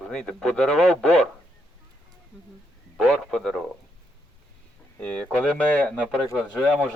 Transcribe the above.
Розумієте, подарував борг. Борг подарував. І коли ми, наприклад, живемо.